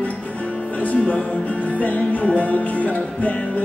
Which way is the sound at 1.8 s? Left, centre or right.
Left.